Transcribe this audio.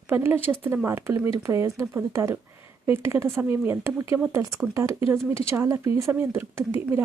పనిలో చేస్తున్న మార్పులు మీరు ప్రయోజనం పొందుతారు. వ్యక్తిగత సమయం ఎంత ముఖ్యమో తెలుసుకుంటారు. ఈరోజు మీరు చాలా ఫ్రీ సమయం దొరుకుతుంది. మీరు.